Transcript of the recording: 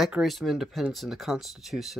Declaration of Independence and the Constitution.